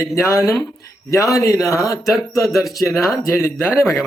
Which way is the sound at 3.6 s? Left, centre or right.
Left.